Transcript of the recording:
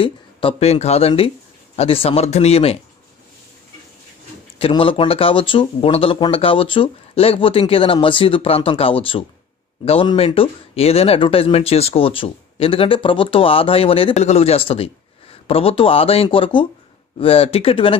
తప్పేం కాదండి, అది సమర్థనీయమే. తిరుమల కొండ కావచ్చు, గుణదల కొండ కావచ్చు, లేకపోతే ఇంకేదైనా మసీదు ప్రాంతం కావచ్చు, గవర్నమెంట్ ఏదైనా అడ్వర్టైజ్మెంట్ చేసుకోవచ్చు. ఎందుకంటే ప్రభుత్వ ఆదాయం అనేది కలుగు చేస్తుంది. ప్రభుత్వ ఆదాయం కొరకు టికెట్ వెనక.